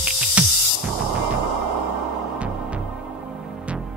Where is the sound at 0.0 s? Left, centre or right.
Right.